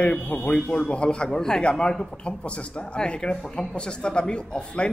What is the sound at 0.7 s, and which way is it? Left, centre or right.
A man's voice, left.